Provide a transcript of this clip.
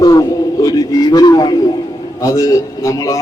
ഒരു ജീവനുമാണ്. അത് നമ്മൾ.